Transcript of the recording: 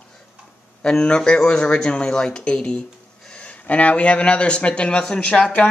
And it was originally like 80. And now we have another Smith & Wesson shotgun.